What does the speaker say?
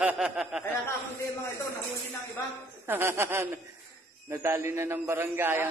Kaya kakunti mga ito, nahuli ng iba. Nadali na ng barangay.